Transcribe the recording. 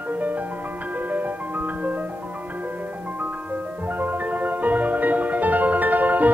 (no speech)